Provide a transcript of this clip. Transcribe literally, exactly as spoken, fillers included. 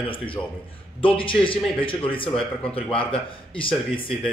Nostri giovani. Dodicesima invece Gorizia lo è per quanto riguarda i servizi del